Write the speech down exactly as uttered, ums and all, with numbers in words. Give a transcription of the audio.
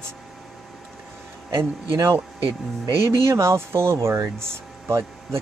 And, you know, it may be a mouthful of words, but the